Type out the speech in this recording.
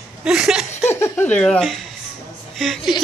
Look at that.